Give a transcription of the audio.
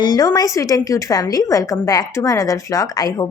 Hello my sweet and cute family, welcome back to my another vlog. I hope.